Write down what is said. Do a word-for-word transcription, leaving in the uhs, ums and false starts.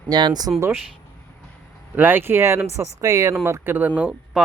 ഞാൻ സന്തോഷ്. ലൈക്ക് ചെയ്യാനും സബ്സ്ക്രൈബ് ചെയ്യാനും മറക്കരുതെന്ന്.